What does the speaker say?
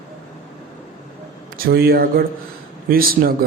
જોઈએ આગળ વિસનગર.